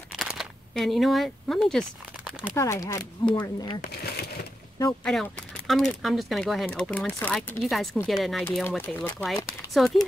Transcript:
And you know what? Let me just, I thought I had more in there. Nope, I don't. I'm just going to go ahead and open one so you guys can get an idea on what they look like. So if you